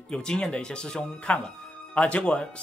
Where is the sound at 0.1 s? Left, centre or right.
Centre.